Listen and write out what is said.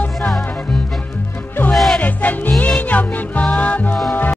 Tú eres el niño mimado.